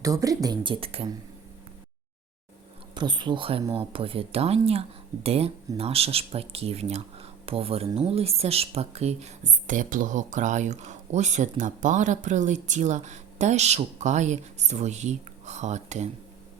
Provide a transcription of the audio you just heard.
Добрий день, дітки! Прослухаймо оповідання «Де наша шпаківня?». Повернулися шпаки з теплого краю. Ось одна пара прилетіла та й шукає свої хати.